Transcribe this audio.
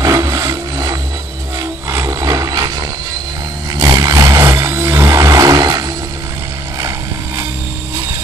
(no speech)